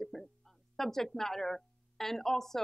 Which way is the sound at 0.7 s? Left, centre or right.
Centre.